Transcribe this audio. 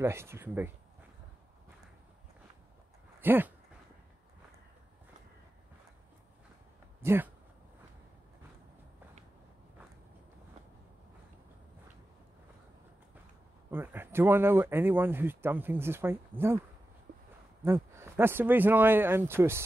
Blessed you can be. Yeah. Yeah. I mean, do I know anyone who's done things this way? No. No. That's the reason I am to a